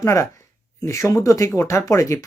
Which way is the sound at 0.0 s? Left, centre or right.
Left.